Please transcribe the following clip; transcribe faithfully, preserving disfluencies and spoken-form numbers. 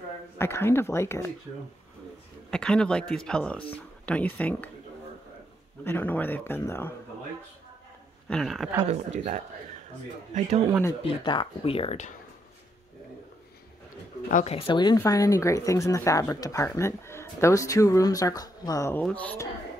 I kind of like it. I kind of like these pillows, don't you think? I don't know where they've been though. I don't know. I probably won't do that. I don't want to be that weird. Okay, so we didn't find any great things in the fabric department. Those two rooms are closed.